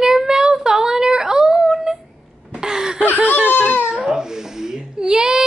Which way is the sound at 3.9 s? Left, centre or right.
Centre.